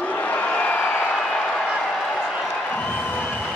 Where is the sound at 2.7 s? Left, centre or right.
Left.